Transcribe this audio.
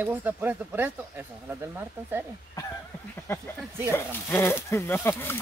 Me gusta por esto, por esto. Esas son las del Marta, en serio. Síguele, Ramón. No.